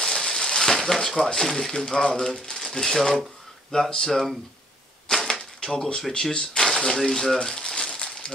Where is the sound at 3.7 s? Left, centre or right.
Left.